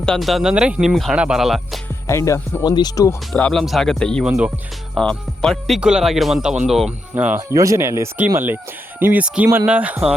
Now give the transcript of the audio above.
ಅಂತಂದರೆ ನಿಮ್ಗೆ ಹಣ ಬರಲ್ಲ. ಆ್ಯಂಡ್ ಒಂದಿಷ್ಟು ಪ್ರಾಬ್ಲಮ್ಸ್ ಆಗುತ್ತೆ ಈ ಒಂದು ಪರ್ಟಿಕ್ಯುಲರ್ ಆಗಿರುವಂಥ ಒಂದು ಯೋಜನೆಯಲ್ಲಿ, ಸ್ಕೀಮಲ್ಲಿ. ನೀವು ಈ ಸ್ಕೀಮನ್ನು.